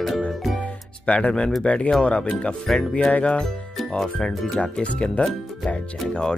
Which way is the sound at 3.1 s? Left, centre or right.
Left.